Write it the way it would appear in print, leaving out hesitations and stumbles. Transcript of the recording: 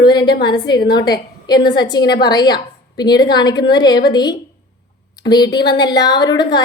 മുഴുവൻ എന്റെ മനസ്സിലിരുന്നോട്ടെ എന്ന് സച്ചി ഇങ്ങനെ പറയുക. പിന്നീട് കാണിക്കുന്നത് രേവതി വീട്ടിൽ വന്ന് എല്ലാവരോടും.